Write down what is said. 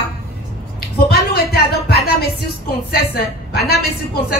Fo pa nou rété adan Panam é sirkonsès, en. Panam é sirkonsès,